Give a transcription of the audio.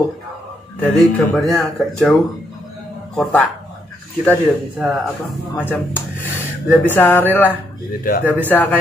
Jadi gambarnya agak jauh kotak. Kita tidak bisa apa macam tidak bisa real lah. Tidak bisa.